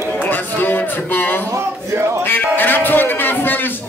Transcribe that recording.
That's Lord Jamar. And I'm talking about fellas.